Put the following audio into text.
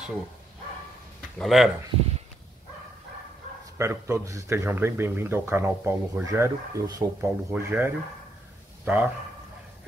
Galera, espero que todos estejam bem. Bem-vindo ao canal Paulo Rogério. Eu sou o Paulo Rogério, tá?